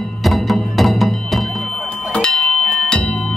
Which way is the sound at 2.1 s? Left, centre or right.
Centre.